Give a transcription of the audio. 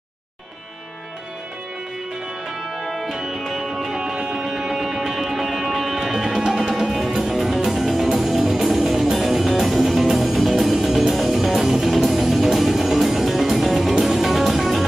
(no speech)